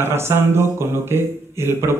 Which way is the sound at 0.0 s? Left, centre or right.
Right.